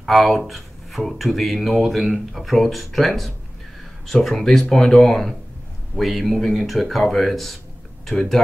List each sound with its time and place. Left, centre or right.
0.0 s speech: centre